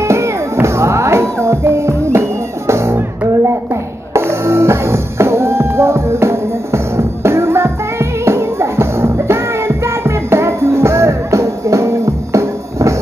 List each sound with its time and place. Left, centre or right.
0.0 s music: right
4.1 s music: right